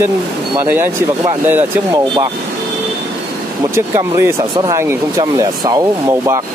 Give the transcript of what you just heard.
Trên màn hình anh chị và các bạn đây là chiếc màu bạc, một chiếc Camry sản xuất 2006 màu bạc.